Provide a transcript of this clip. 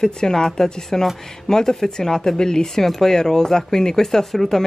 Affezionata, ci sono molto affezionata, è bellissima, poi è rosa, quindi questa è assolutamente.